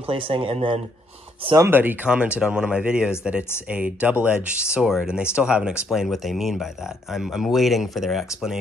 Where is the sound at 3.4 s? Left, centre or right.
Left.